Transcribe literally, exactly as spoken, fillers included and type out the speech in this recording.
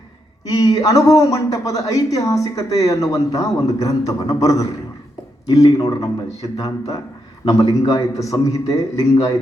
ಈ ಅನುಭವ ಮಂಟಪದ ಐತಿಹಾಸಿಕತೆ ಅನ್ನುವಂತಹ ಒಂದು ಗ್ರಂಥವನ್ನು ಬರೆದ್ರಿ ಅವರು. ಇಲ್ಲಿಗೆ ನೋಡ್ರಿ, ನಮ್ಮ ಸಿದ್ಧಾಂತ, ನಮ್ಮ ಲಿಂಗಾಯತ ಸಂಹಿತೆ, ಲಿಂಗಾಯತ.